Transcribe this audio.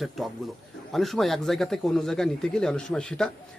টবগুলো। অনেক সময় এক জায়গা থেকে অন্য জায়গায় নিতে গেলে অনেক সময় সেটা